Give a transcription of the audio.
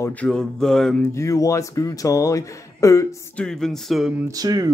Larger than you, Scuti, it's Stevenson 2.